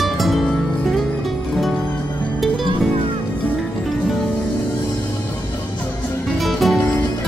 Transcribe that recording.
(no speech)